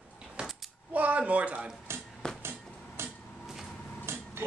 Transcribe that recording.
One more time.